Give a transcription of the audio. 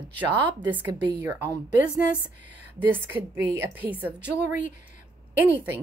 Job. This could be your own business. This could be a piece of jewelry, anything.